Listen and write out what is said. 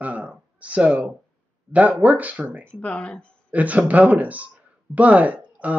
So that works for me. It's a bonus. It's a bonus. But